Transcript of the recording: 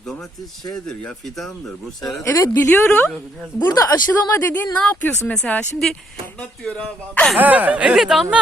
Domates şeydir ya, fidandır bu sera. Evet biliyorum. Burada aşılama dediğin ne yapıyorsun mesela? Şimdi Anlat diyor abi. Anlat. Evet anlat.